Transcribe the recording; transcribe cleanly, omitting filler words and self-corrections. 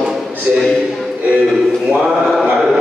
Et moi, ma